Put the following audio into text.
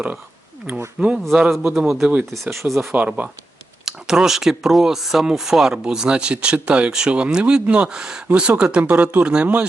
От. Ну, зараз будемо дивитися, що за фарба. Трошки про саму фарбу, значить, читаю, якщо вам не видно. Високотемпературна емаль.